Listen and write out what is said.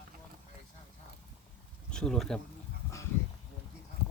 ชูรสครับ